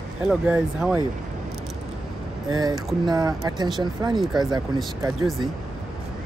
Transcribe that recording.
Hello guys, how are you? Kuna attention fulani ikaweza kunishika juzi.